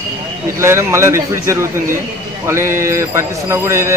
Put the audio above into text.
ఇట్లయినా మళ్ళీ రిపీట్ జరుగుతుంది. మళ్ళీ పట్టిస్తున్నా కూడా.